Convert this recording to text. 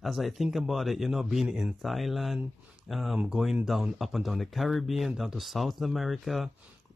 As I think about it, you know, being in Thailand, going down up and down the Caribbean, down to South America.